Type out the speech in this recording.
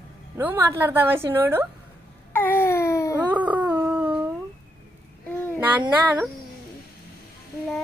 నువ్వు మాట్లాడతావా చిన్నోడు? నాన్నాను.